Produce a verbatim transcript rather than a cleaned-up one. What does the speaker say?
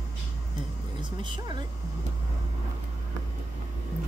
And there's Miss Charlotte.